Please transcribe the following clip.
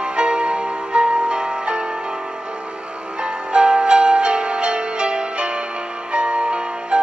(no speech)